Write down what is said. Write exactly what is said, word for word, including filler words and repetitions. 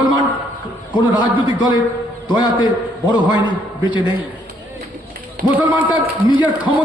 মুসলমান কোন রাজনৈতিক দলের দয়াতে বড় হয়নি, বেঁচে নেই। মুসলমান তার নিজের ক্ষমতা।